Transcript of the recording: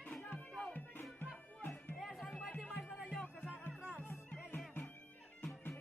Já ficou. É, já não vai ter mais badalhoca já atrás. É.